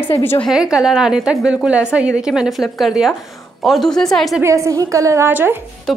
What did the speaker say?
से भी जो है कलर आने तक बिल्कुल ऐसा, ये देखिए मैंने फ्लिप कर दिया, और दूसरे साइड से भी ऐसे ही कलर आ जाए तो।